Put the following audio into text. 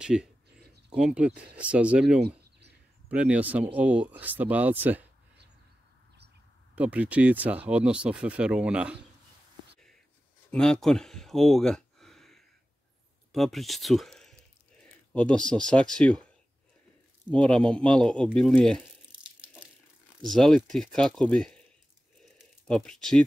Komplet sa zemljom prenio sam ovo stabalce papričica, odnosno feferona. Nakon ovoga papričicu, odnosno saksiju, moramo malo obilnije zaliti kako bi papričice.